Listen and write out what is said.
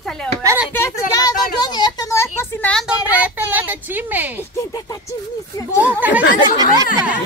Pero es que este ya, don Johnny, este no es cocinando, hombre, este no es de chisme. ¿Y quién te está chismiciando? Vos estás de chismosa.